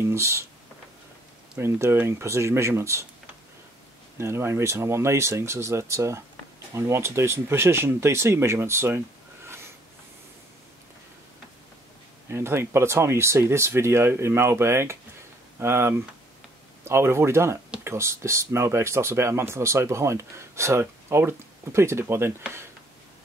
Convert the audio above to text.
When doing precision measurements. Now the main reason I want these things is that I want to do some precision DC measurements soon. And I think by the time you see this video in mailbag, I would have already done it, because this mailbag stuff's about a month or so behind. So I would have completed it by then.